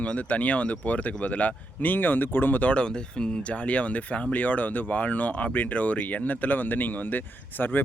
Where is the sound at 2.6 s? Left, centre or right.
Left.